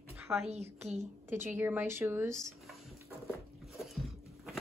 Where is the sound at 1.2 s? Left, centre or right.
Centre.